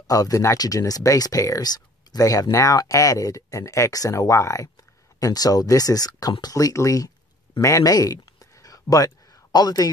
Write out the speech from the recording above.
of the nitrogenous base pairs. They have now added an X and a Y. And so this is completely man-made. But all the things